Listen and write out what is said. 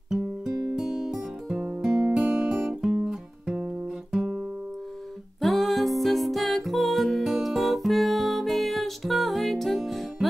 Was ist der Grund, wofür wir streiten?